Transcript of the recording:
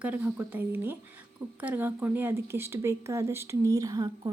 ಕುಕ್ಕರ್ಗೆ ಹಾಕೋತಾ ಇದ್ದೀನಿ. ಕುಕ್ಕರ್ಗೆ ಹಾಕ್ಕೊಂಡು ಅದಕ್ಕೆ ಎಷ್ಟು ಬೇಕಾದಷ್ಟು ನೀರು ಹಾಕ್ಕೊಂಡು.